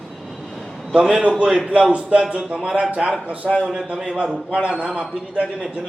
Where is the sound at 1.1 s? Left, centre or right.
Right.